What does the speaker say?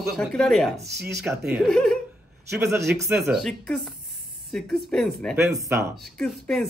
シャクラレア。 C しかあってんやん。シューペンスシックスセンス。シックスペンスね。ペンスさん。シックスペンス。